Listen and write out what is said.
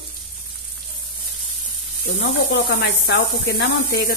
Eu não vou colocar mais sal, porque na manteiga